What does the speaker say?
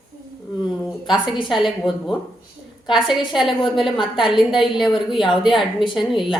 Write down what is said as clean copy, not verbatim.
ಖಾಸಗಿ ಶಾಲೆಗೆ ಹೋದ್ವು. ಖಾಸಗಿ ಶಾಲೆಗೆ ಹೋದ್ಮೇಲೆ ಮತ್ತೆ ಅಲ್ಲಿಂದ ಇಲ್ಲಿವರೆಗೂ ಯಾವುದೇ ಅಡ್ಮಿಷನ್ ಇಲ್ಲ.